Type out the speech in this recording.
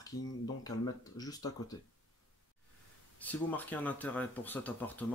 Parking, donc à le mettre juste à côté. Si vous marquez un intérêt pour cet appartement,